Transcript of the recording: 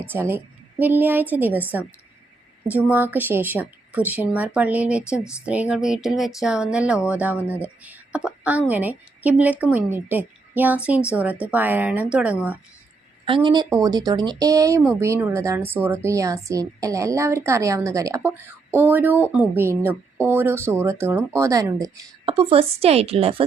വെച്ചാൽ വെള്ളിയാഴ്ച ദിവസം ജുമുഅക്ക് ശേഷം പുരുഷന്മാർ പള്ളിയിൽ വെച്ചും സ്ത്രീകൾ വീട്ടിൽ വെച്ചാവുന്നല്ലോ ഓതാവുന്നത്. അപ്പോൾ അങ്ങനെ കിബ്ലക്ക് മുന്നിട്ട് യാസീൻ സൂറത്ത് പാരായണം തുടങ്ങുക. അങ്ങനെ ഓതി തുടങ്ങി 7 മുബീനുള്ളതാണ് സൂറത്തു യാസീൻ അല്ലേ, എല്ലാവർക്കും അറിയാവുന്ന കാര്യം. അപ്പോൾ ഓരോ മുബീനിലും ഓരോ സൂറത്തുകളും ഓതാനുണ്ട്. അപ്പോൾ ഫസ്റ്റ്.